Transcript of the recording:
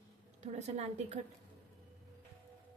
थोडंसं लाल तिखट.